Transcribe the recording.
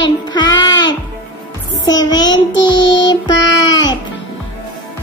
5 75.